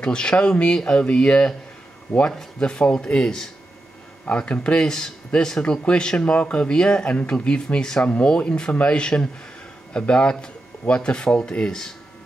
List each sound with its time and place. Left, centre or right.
0.0 s speech: centre